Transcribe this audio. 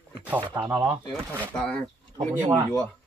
Thọ ta nó lo. Thọ ta nó nhiều.